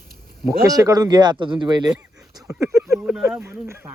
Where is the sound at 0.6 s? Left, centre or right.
Centre.